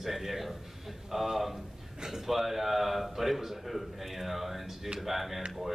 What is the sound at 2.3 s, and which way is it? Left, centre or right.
A man's voice, centre.